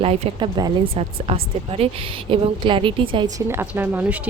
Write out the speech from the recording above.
লাইফে একটা ব্যালেন্স আসতে পারে এবং ক্ল্যারিটি চাইছেন আপনার মানুষটি।